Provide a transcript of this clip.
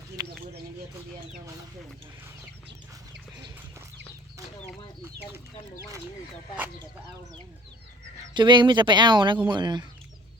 กินกับเบิดแล้วยังเหลือทุเรียนเขาบ่มาส่งค่ะ คันเขาบ่มาอีก คันบ่มาอีกมื้อต่อไปก็สิได้ไปเอาพุ่นแหละ จุเวงมีแต่ไปเอานะคุมื้อนะ